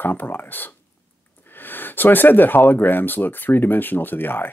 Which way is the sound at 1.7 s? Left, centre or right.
Left.